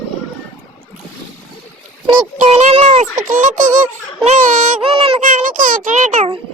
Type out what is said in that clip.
മിട്ടുവിനെ നമ്മൾ ഹോസ്പിറ്റലിൽ എത്തിച്ച് വേഗം നമുക്ക് അവനെ കേറ്റണം കേട്ടോ.